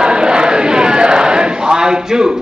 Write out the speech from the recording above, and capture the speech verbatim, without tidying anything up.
I do.